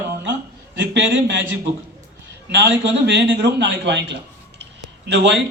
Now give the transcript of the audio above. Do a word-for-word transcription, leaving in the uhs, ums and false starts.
பண்ணணும்னா இதுக்கு பேரே மேஜிக் புக். நாளைக்கு வந்து வேணுங்கிறவங்க நாளைக்கு வாங்கிக்கலாம். இந்த ஒயிட்.